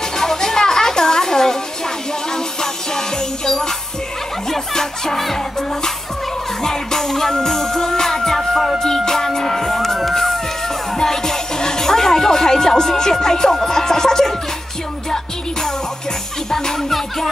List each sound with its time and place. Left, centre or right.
0.2 s music: centre
4.5 s speech: centre
6.6 s music: centre
8.4 s music: centre
8.7 s music: centre
16.4 s jingle bell: centre